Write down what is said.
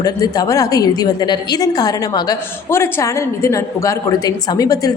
தொடர்ந்து தவறாக எழுதி வந்தனர். இதன் காரணமாக ஒரு சேனல் மீது நான் புகார் கொடுத்தேன். சமீபத்தில்.